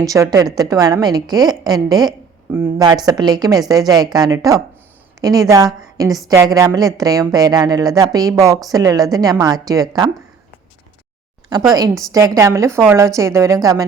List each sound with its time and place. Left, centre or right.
0.0 s a woman's voice: centre
11.7 s a woman's voice: centre